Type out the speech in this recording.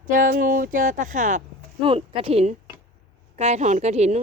เจองูเจอตะขาบ นู่นกระถิน กายถอนกระถินนู่น